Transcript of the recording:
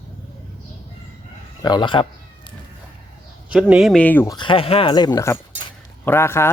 เอาละครับ ชุดนี้มีอยู่แค่ 5 เล่มนะครับ ราคา